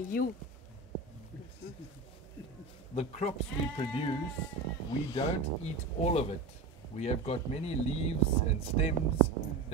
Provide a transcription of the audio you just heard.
You. The crops we produce, we don't eat all of it. We have got many leaves and stems.